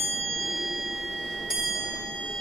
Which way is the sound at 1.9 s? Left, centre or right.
Centre.